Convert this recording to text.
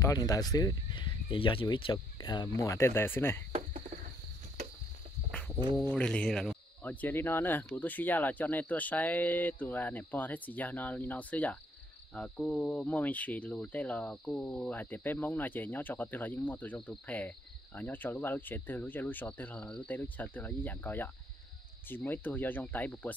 Bao linh đại sứ giờ dù ít cho mùa tên đại sứ này ô lì lì là luôn. Ở chế đi nó nữa, cụ tôi suy ra là cho nên tôi sai tụi này bỏ hết gì giờ nó đi nó xứ giờ. Cô mua mình chỉ lù đây là cô hai tiệp bên mông này chỉ nhớ cho có từ là những mua từ trong từ phè, nhớ cho lúc vào lúc chế từ lúc chế lúc sọ từ là lúc tây lúc chờ từ là những dạng có vậy chỉ mới từ giờ trong tay bộ.